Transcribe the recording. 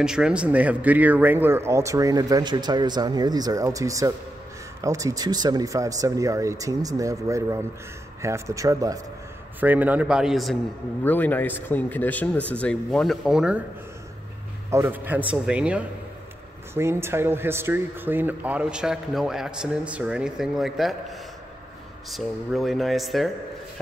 Inch rims, and they have Goodyear Wrangler all-terrain adventure tires on here. These are LT275 70R18s, and they have right around half the tread left. Frame and underbody is in really nice, clean condition. This is a one owner out of Pennsylvania. Clean title history, clean auto check, no accidents or anything like that. So really nice there.